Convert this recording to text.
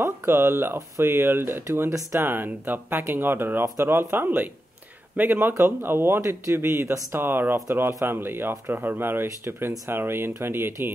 Markle failed to understand the pecking order of the royal family. Meghan Markle wanted to be the star of the royal family after her marriage to Prince Harry in 2018.